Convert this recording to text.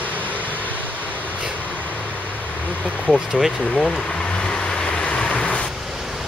About 7:45 in the morning.